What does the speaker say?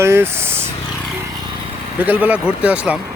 বিকেলবেলা ঘুরতে আসলাম।